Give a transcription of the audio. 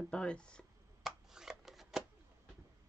Both.